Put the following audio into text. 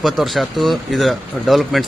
20 ವರ್ಷ ಆಯ್ತು ಇದು ಡೆವಲಪ್ಮೆಂಟ್.